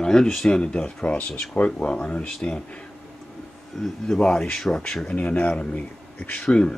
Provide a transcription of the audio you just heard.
I understand the death process quite well. I understand the body structure and the anatomy extremely.